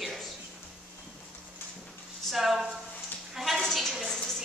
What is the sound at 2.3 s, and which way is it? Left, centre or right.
Speech, centre.